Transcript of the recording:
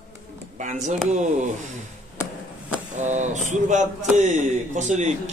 भान्साको सुरुवात चाहिँ कसरी?